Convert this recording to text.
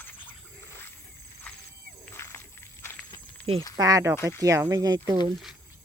พี่ป่าดอกกระเจียวแม่ใหญ่ตูน